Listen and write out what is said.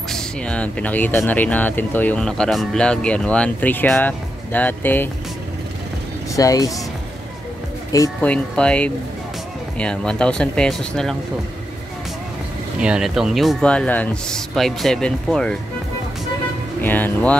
Yan, pinakita na rin natin to yung nakarang vlog. Yan, 1.3 siya dati. Size 8.5. Yan, 1,000 pesos na lang to. Yan, itong New Balance 574. Yan,